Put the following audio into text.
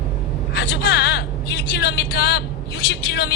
아주방 1km 앞 60km.